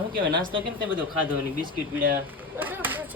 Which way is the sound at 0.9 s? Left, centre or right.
Centre.